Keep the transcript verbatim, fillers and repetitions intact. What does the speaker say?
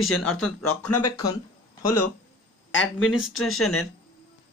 অর্থাৎ রক্ষণাবেক্ষণ হলো অ্যাডমিনিস্ট্রেশনের।